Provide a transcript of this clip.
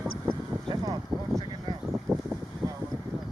Stefan, go check it now.